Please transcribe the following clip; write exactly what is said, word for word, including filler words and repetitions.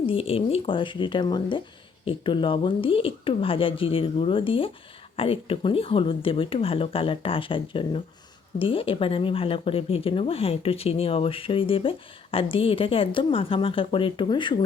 দিয়ে এমনি কড়াইশুঁটিটার মধ্যে একটু লবণ দিয়ে, একটু ভাজা জিরের গুঁড়ো দিয়ে আর একটুখানি হলুদ দেবো একটু ভালো কালারটা আসার জন্য। দিয়ে এবার আমি ভালো করে ভেজে নেবো। হ্যাঁ, একটু চিনি অবশ্যই দেবে। আর দিয়ে এটাকে একদম মাখা মাখা করে একটুখানি শুকনো।